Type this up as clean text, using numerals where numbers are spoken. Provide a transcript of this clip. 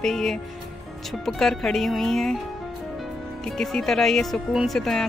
पे ये छुप कर खड़ी हुई हैं कि किसी तरह ये सुकून से तो यहाँ।